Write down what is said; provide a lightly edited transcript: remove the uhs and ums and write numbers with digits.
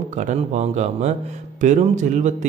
கடன் வாங்காமல் பெரும் செல்வத்தை.